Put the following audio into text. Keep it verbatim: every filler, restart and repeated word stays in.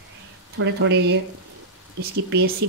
थोड़े थोड़े ये इसकी पेस्ट सी।